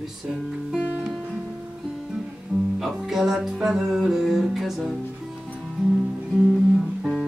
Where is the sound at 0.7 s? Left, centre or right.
Centre.